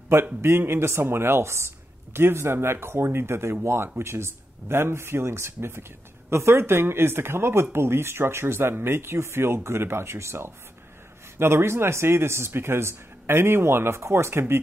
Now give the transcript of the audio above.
But being into someone else gives them that core need that they want, which is them feeling significant. The third thing is to come up with belief structures that make you feel good about yourself. Now, the reason I say this is because anyone, of course, can be